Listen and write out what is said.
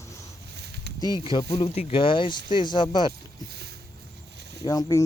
33 ST sahabat. Yang